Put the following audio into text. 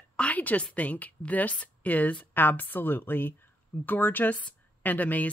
I just think this is absolutely gorgeous and amazing.